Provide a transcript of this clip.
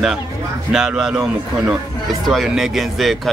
N'alwala omukono, esitowa yonna egenze.